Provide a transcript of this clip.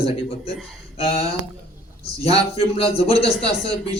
फक्त ह्या फिल्मला जबरदस्त असं.